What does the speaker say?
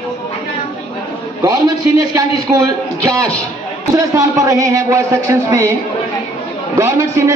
Government senior secondary school Jash. दूसरे स्थान पर रहे हैं बॉयज सेक्शन में गवर्नमेंट सीनियर।